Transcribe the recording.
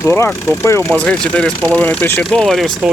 Дурак, купив мозги 4,5 тисячі доларів стоять.